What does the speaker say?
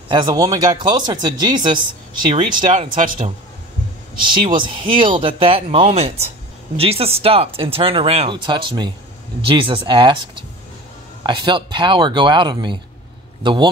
As the woman got closer to Jesus, she reached out and touched him. She was healed at that moment. Jesus stopped and turned around. "Who touched me?" Jesus asked. "I felt power go out of me." The woman